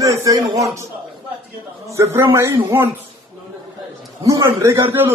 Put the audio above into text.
C'est une honte. C'est vraiment une honte. Nous-mêmes, regardez le.